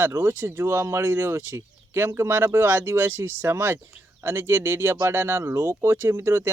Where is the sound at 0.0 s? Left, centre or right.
Right.